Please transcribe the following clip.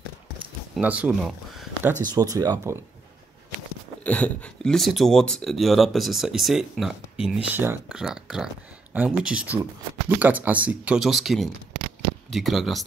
Na so now, that is what will happen. Listen to what the other person said. He said, "Na initial gra gra," and which is true. Look at as he just came in, the gra gra.